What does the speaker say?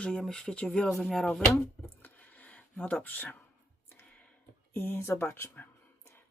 Żyjemy w świecie wielowymiarowym. No dobrze. I zobaczmy.